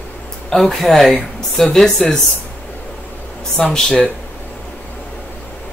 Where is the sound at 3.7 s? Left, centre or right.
Centre.